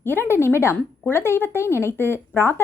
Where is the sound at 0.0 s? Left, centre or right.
Left.